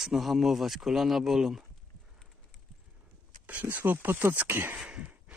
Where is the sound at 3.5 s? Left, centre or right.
Right.